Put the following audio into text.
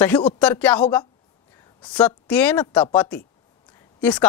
सही उत्तर क्या होगा? सत्येन तपति। इसका।